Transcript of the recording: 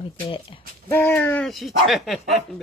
見て。しーちゃん。